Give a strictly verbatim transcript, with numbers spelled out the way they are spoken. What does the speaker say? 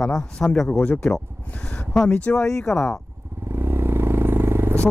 かな、さんびゃくごじゅっキロ。まあ道はいいからそ